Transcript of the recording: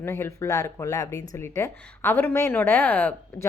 இன்னும் ஹெல்ப்ஃபுல்லாக இருக்கும்ல அப்படின்னு சொல்லிட்டு அவருமே என்னோட.